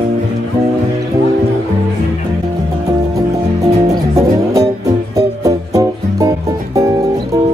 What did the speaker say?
(no speech)